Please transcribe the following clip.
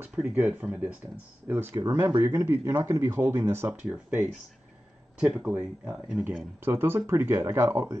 Pretty good from a distance. It looks good. Remember, you're not going to be holding this up to your face typically in a game. So those look pretty good. I got